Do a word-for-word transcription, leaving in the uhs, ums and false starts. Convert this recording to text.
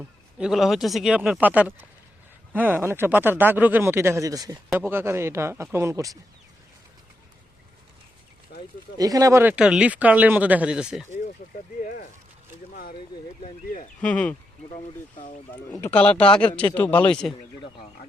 এগুলো হইতেছে কি আপনার পাতার, হ্যাঁ, অনেকটা পাতার দাগ রোগের মতোই দেখা যেতেছে। ব্যাপক আকারে এটা আক্রমণ করছে। এখানে আবার একটা লিফ কার্লের মতো দেখা যেতেছে। এই ওষুধটা দিয়ে, এই যে মার এই যে হেডলাইন দিয়ে হুম হুম মোটামুটি তাও ভালো। একটু কালারটা আগের চেয়ে একটু ভালো হয়েছে। যেটা হ্যাঁ।